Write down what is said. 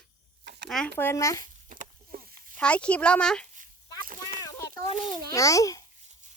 มาเฟิร์นมา ท้ายคลิปแล้วมา จับยาแท้ตัวนี้แหม ไหน